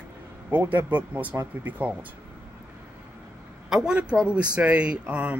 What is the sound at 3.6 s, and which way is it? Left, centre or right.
A woman's voice, centre.